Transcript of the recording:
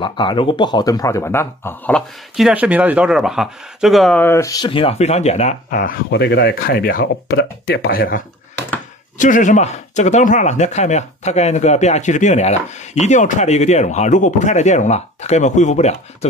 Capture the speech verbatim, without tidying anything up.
了啊！如果不好，灯泡就完蛋了啊！好了，今天视频呢就到这儿吧哈。这个视频啊非常简单啊，我再给大家看一遍哈，我把它电拔下来啊。就是什么这个灯泡了，你看见没有？它跟那个变压器是并联的，一定要串着一个电容哈。如果不串着电容了，它根本恢复不了这个。